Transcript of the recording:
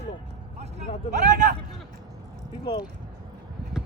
ঠিক।